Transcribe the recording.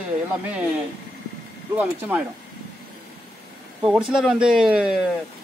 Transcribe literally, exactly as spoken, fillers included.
எல்லாமே ரூபா மிச்சமாயிடும். இப்போ ஒரு சிலர் வந்து.